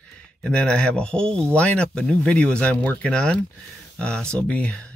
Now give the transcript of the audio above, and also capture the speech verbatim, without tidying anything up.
And then I have a whole lineup of new videos I'm working on. Uh, so be